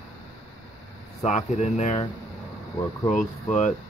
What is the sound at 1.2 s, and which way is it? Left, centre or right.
Speech, left.